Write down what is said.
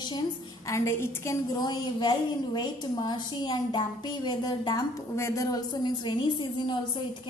And it can grow well in wet, marshy and dampy weather. Damp weather also means rainy season also it can.